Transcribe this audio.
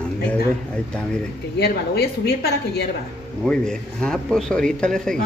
Ahí está, mire. Que hierva, lo voy a subir para que hierva. Muy bien. Ah, pues ahorita le seguimos.